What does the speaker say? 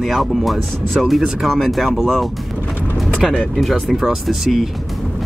The album was. So leave us a comment down below. It's kind of interesting for us to see.